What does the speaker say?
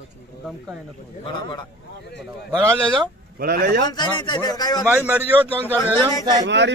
बड़ा ले जाओ। बड़ा ले जाओ। तुम्हारी मर्जी हो, कौन सा ले जाओ। तुम्हारी।